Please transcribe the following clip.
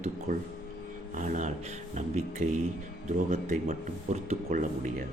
கொள். ஆனால் நம்பிக்கை துரோகத்தை மட்டும் பொறுத்து கொள்ள முடியாது.